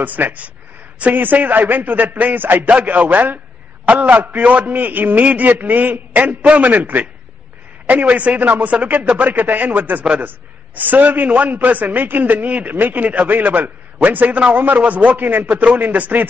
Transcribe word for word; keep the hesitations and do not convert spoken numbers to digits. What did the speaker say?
Snatch. So he says, I went to that place, I dug a well, Allah cured me immediately and permanently. Anyway, Sayyidina Musa, look at the barakat I end with this, brothers. Serving one person, making the need, making it available. When Sayyidina Umar was walking and patrolling the streets,